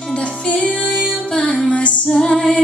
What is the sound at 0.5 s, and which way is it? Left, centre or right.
Music, left.